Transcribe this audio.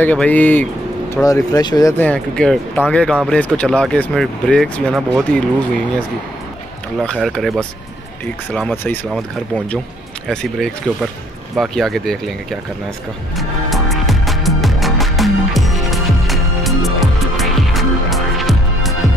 कि भाई थोड़ा रिफ़्रेश हो जाते हैं, क्योंकि टांगे कांप रहे हैं इसको चला के, इसमें ब्रेक्स जो है ना बहुत ही लूज़ हुई हुई हैं इसकी। अल्लाह खैर करे, बस ठीक सलामत सही सलामत घर पहुंच जाऊँ ऐसी ब्रेक्स के ऊपर। बाकी आगे देख लेंगे क्या करना है इसका।